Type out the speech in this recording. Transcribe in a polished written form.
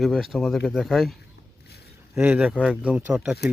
পরিবেশ তোমাদেরকে দেখাই। এই দেখো একদম চরটা।